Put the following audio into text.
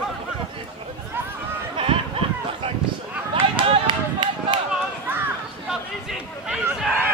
Weiter, Jungs, weiter! Easy, easy!